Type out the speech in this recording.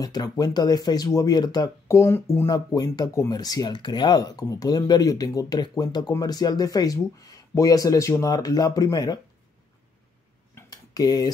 Nuestra cuenta de Facebook abierta con una cuenta comercial creada. Como pueden ver, yo tengo tres cuentas comercial de Facebook. Voy a seleccionar la primera, que